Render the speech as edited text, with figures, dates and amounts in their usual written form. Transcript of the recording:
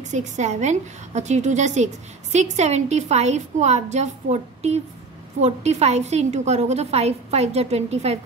6 7 और 3 2 जा 6। 675 को आप जब 45 से इंटू करोगे तो 5 5 जा 25।